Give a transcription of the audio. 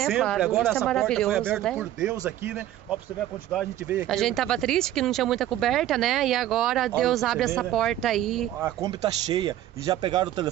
Sempre, agora essa porta foi aberta, né, por Deus aqui, né? Ó, pra você ver a quantidade, a gente veio aqui. A gente tava triste que não tinha muita coberta, né? E agora Deus abre essa porta aí. A Kombi tá cheia e já pegaram o telefone.